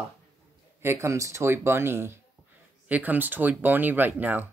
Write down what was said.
Here comes Toy Bonnie. Here comes Toy Bonnie right now.